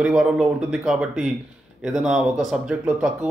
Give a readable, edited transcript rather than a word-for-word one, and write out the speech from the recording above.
వారంలో ఉంటుంది కాబట్టి ఏదైనా ఒక సబ్జెక్ట్లో తక్కువ.